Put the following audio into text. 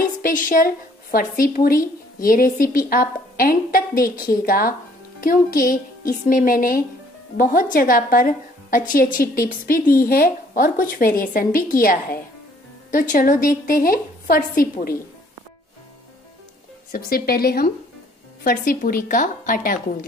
Special फरसी पूरी। ये recipe आप एंड तक देखिएगा क्योंकि इसमें मैंने बहुत जगह पर अच्छी अच्छी टिप्स भी दी है और कुछ वेरिएशन भी किया है। तो चलो देखते हैं फरसी पूरी। सबसे पहले हम फरसी पूरी का आटा गूंद।